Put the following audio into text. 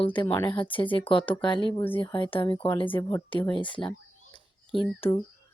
বলতে মনে হচ্ছে যে গতকালই বুঝি হয়তো আমি কলেজে ভর্তি হয়েছিলাম, কিন্তু।